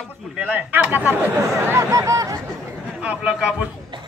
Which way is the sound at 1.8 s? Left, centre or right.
Right.